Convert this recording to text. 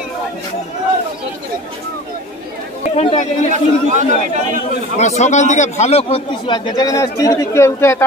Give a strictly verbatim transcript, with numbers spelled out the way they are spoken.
মানে সকাল থেকে ভালো করতেছি আজকে, যেখানে টিন বিক্রি উঠে।